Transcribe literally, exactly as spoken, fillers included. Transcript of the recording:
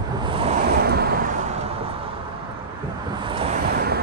(no speech)